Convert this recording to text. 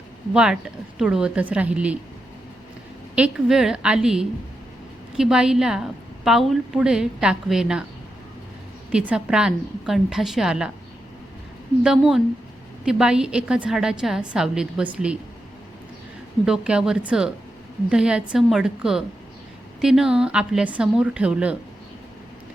वाट तुडवतच राहिली. एक वेळ आली की बाईला पाऊल पुढे टाकवेना. तिचा प्राण कंठाशी आला. दमून ती बाई एका झाडाच्या सावलीत बसली. डोक्यावरचं दह्याचं मडकं तिनं आपल्यासमोर ठेवलं.